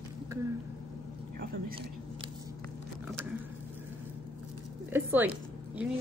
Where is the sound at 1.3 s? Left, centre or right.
Right.